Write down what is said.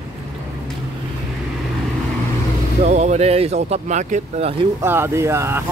So over there is OTOP Market, the.